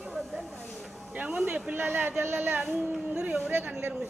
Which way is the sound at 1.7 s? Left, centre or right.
Right.